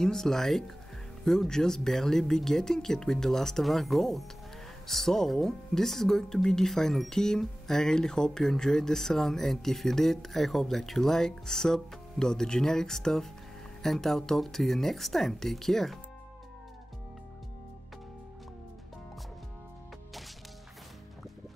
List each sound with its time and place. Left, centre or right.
0.0 s speech: centre